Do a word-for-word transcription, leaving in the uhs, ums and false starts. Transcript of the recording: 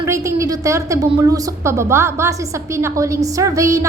Rating ni Duterte bumulusok pababa base sa pinakahuling survey.